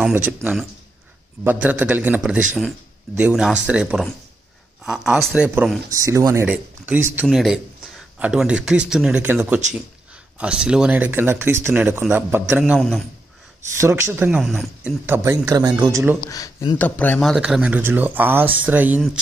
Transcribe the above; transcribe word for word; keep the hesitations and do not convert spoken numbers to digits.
నామములో చెప్తున్నాను, భద్రత కలిగిన ప్రదేశం దేవుని ఆశ్రయపురం. ఆ ఆశ్రయపురం సిలువ నీడే, క్రీస్తు నీడే. అటువంటి క్రీస్తు నీడ కిందకు వచ్చి ఆ సిలువ నీడ కింద, క్రీస్తు నీడ కింద భద్రంగా ఉన్నాం, సురక్షితంగా ఉన్నాం. ఇంత భయంకరమైన రోజుల్లో, ఇంత ప్రమాదకరమైన రోజుల్లో ఆశ్రయించ.